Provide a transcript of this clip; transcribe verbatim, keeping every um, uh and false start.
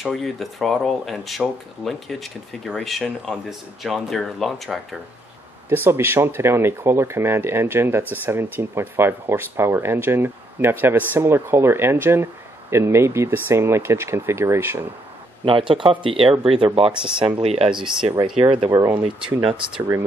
Show you the throttle and choke linkage configuration on this John Deere lawn tractor. This will be shown today on a Kohler Command engine that's a seventeen point five horsepower engine. Now if you have a similar Kohler engine, it may be the same linkage configuration. Now I took off the air breather box assembly as you see it right here. There were only two nuts to remove.